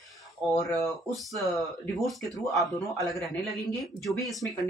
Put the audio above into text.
और उस डिवोर्स के थ्रू आप दोनों अलग रहने लगेंगे। जो भी इसमें।